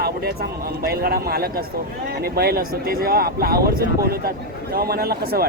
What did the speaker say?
आवड्याचा बैलगाडा मालक असतो आणि बैल असतो, ते जेव्हा आपला आवर्जून बोलवतात तेव्हा मनाला कसं वाटतं?